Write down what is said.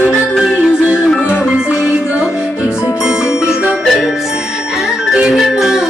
That weasel, where is he go? Gives a kiss and pick up pips and give him all.